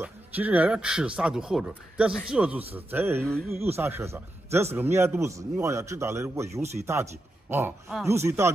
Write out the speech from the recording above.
其实人家吃啥都好着，但是主要就是咱也有啥说啥，咱是个面肚子，你往下只打来我油水大的啊，油水大。